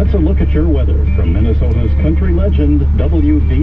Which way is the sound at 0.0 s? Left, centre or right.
Centre.